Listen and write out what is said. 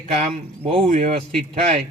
કામ બહુ વ્યવસ્થિત થાય.